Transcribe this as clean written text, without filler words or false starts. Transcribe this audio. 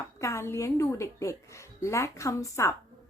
การเลี้ยงดูเด็กๆ และคำศัพท์